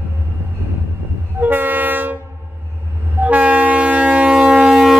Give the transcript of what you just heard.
(no speech)